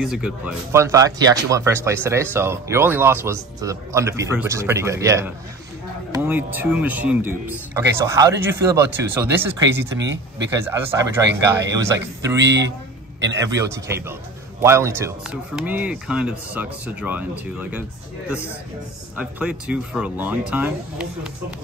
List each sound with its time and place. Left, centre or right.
0.0 s speech: centre
9.8 s speech: right
10.5 s speech: centre
12.4 s speech: right
13.4 s speech: centre
19.1 s speech: centre